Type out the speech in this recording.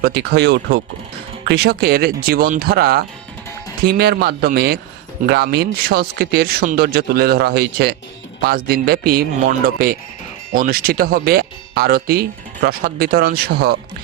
প্রতীক হয়ে উঠুক। কৃষকের জীবনধারা থিমের মাধ্যমে গ্রামীণ সংস্কৃতির সৌন্দর্য তুলে ধরা হয়েছে। 5 দিনব্যাপী মণ্ডপে অনুষ্ঠিত হবে আরতি, প্রসাদ বিতরণ সহ।